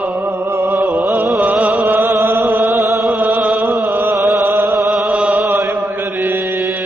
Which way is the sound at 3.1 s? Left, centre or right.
Right.